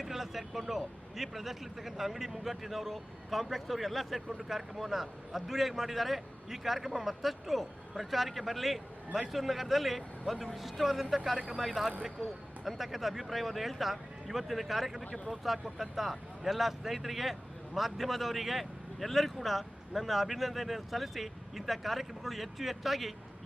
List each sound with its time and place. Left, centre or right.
0.0 s speech: centre
4.4 s speech: centre